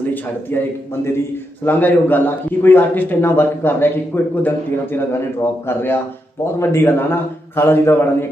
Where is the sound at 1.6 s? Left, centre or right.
Left.